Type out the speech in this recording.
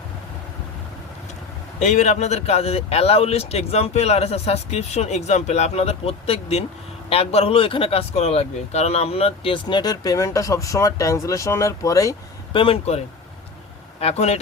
এইবার আপনাদের কাজ allow list example আর আছে সাবস্ক্রিপশন এক্সাম্পল। আপনাদের প্রত্যেক দিন একবার হলেও এখানে কাজ করা লাগবে, কারণ আপনার টেস্টনেটের পেমেন্টটা সবসময় ট্রান্সলেশনের পরেই পেমেন্ট করে। এখন এটা।